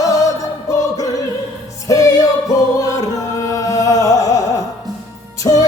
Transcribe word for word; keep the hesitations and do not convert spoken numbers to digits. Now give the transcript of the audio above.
받은 복을 세어 보아라. 주.